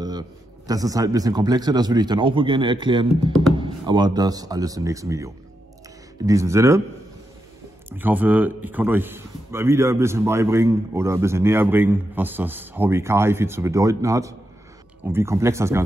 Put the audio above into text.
Das ist halt ein bisschen komplexer, das würde ich dann auch wohl gerne erklären, aber das alles im nächsten Video. In diesem Sinne, ich hoffe, ich konnte euch mal wieder ein bisschen beibringen oder ein bisschen näher bringen, was das Hobby Car HiFi zu bedeuten hat und wie komplex das Ganze